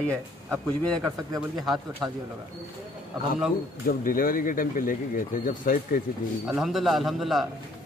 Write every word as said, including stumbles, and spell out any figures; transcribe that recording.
है, अब कुछ भी नहीं कर सकते बोल के हाथ उठा दिए लोग। अब हम लोग जब डिलीवरी के टाइम पे लेके गए थे, जब सेहत कैसी थी? अल्हम्दुलिल्लाह अल्हम्दुलिल्लाह।